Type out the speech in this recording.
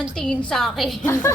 Tingin sa akin.